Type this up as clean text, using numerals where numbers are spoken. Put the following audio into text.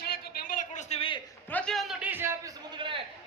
ಕ್ಷಣಕ್ಕೆ ಬೆಂಬಲ ಕೊಡಿಸ್ತೀವಿ. ಪ್ರತಿಯೊಂದು DC office ಮುಂದ್ಗಡೆ.